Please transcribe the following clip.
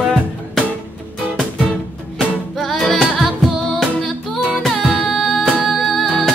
Para akong natunaw.